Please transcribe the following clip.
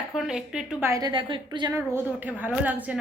এখন একটু একটু বাইরে দেখো একটু যেন রোদ ওঠে, ভালো লাগছে না।